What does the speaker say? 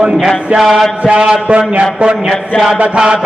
पुण्यः स्यात् स्यात् पुण्यः पुण्यः स्यादथा।